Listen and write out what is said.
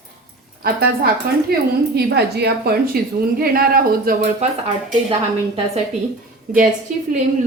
आता झाकण ठेवून ही भाजी आपण शिजवून घेणार आहोत जवळपास 8 ते 10 मिनिटासाठी. गॅसची फ्लेम.